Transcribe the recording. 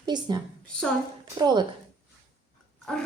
Пісня. Сон. Кролик.